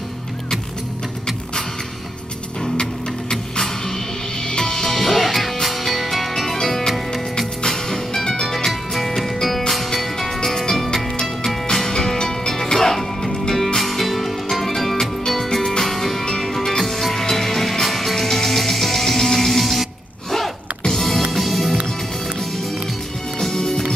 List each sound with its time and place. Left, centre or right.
2.8 s music: left
4.9 s music: centre
8.6 s music: centre
13.7 s music: centre
15.0 s music: centre
20.9 s music: centre
23.4 s music: left